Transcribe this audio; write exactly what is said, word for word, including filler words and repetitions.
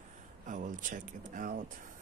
I will check it out.